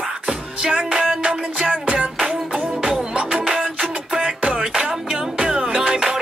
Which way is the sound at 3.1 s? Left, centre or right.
Right.